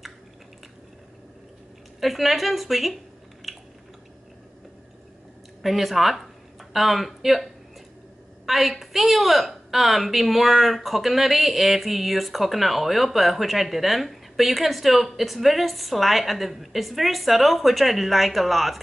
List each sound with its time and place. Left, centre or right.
2.0 s a woman's voice: centre
3.4 s chewing: centre
5.6 s a woman's voice: centre
8.5 s a woman's voice: centre